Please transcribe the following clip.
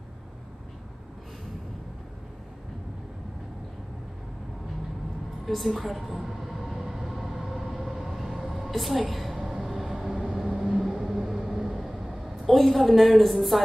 It was incredible. It's like all you've ever known is inside.